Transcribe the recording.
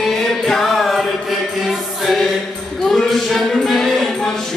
प्यार के किस्से गुलशन में।